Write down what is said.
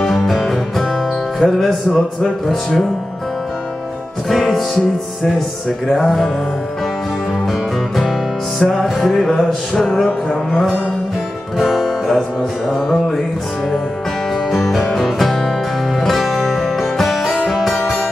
Kad veselo cvrkuću ptičice sa grana, sakrivaš rukama razmazano lice.